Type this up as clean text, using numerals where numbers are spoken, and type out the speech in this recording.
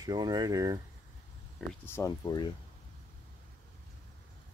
Chilling right here. Here's the sun for you.